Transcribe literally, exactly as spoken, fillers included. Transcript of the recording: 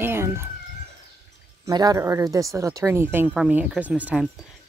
And my daughter ordered this little turny thing for me at Christmas time.